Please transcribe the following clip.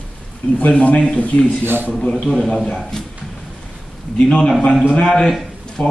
In quel momento chiesi al procuratore Laudati di non abbandonare.